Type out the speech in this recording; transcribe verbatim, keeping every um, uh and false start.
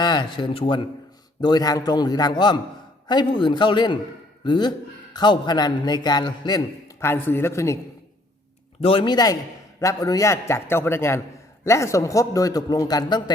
เชิญชวน โดยทางตรงหรือทางอ้อม ให้ผู้อื่นเข้าเล่น หรือเข้าพนันในการเล่นผ่านสื่ออิเล็กทรอนิกส์ โดยไม่ได้รับอนุญาตจากเจ้าพนักงาน และสมคบโดยตกลงกันตั้งแต่